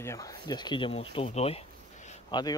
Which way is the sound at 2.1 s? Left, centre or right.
Centre.